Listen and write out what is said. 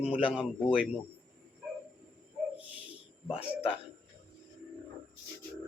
Mo lang ang buhay mo. Basta.